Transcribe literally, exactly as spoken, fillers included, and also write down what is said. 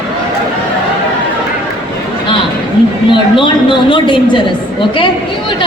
ಹಾಂ, no no no dangerous, okay. ನೀವು.